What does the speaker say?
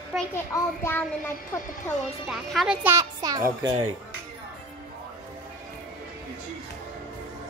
Break it all down and I put the pillows back. How does that sound? Okay.